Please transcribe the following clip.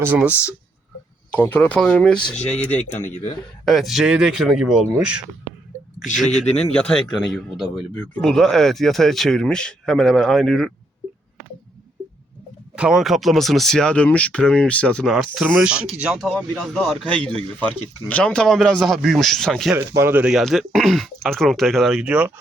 Tarzımız. Kontrol panelimiz. J7 ekranı gibi. Evet, J7 ekranı gibi olmuş. J7'nin yatay ekranı gibi bu da böyle büyüklük. Bu da evet yataya çevirmiş. Hemen hemen aynı ürün. Tavan kaplamasını siyaha dönmüş. Premium hissiyatını arttırmış. Sanki cam tavan biraz daha arkaya gidiyor gibi, fark ettim ben. Cam tavan biraz daha büyümüş sanki. Evet, bana da öyle geldi. Arka noktaya kadar gidiyor.